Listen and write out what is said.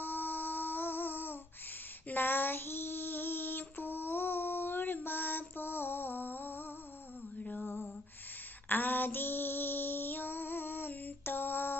নাহি পূৰ্বাপৰ আদি অন্ত।